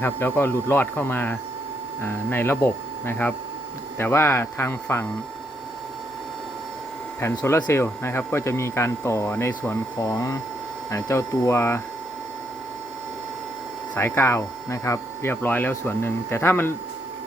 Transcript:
ครับแล้วก็หลุดลอดเข้ามา ในระบบนะครับ แต่ว่าทางฝั่ง แผ่นโซลาร์เซลล์นะครับ ก็จะมีการต่อในส่วนของ เจ้าตัว สายกาวนะครับ เรียบร้อยแล้วส่วนหนึ่ง แต่ถ้ามัน